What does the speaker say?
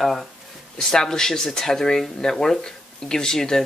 Establishes a tethering network. It gives you the